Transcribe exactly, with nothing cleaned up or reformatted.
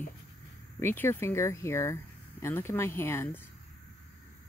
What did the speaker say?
Reach your finger here and look at my hands.